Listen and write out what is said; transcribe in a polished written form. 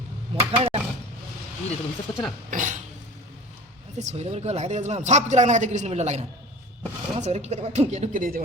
মদ খায় না। কি রে, তোকে বিশ্বাস করছে না? সৈরবের কেউ লাগাতে গেছিলাম, সব কিছু লাগানো আছে, কৃষ্ণ বিল্লা লাগে না। আমার শরীর কি কথা ঠুকিয়ে ঠুকিয়ে দিয়েছে।